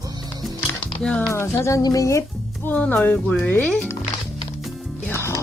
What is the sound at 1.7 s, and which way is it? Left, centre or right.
Speech, left.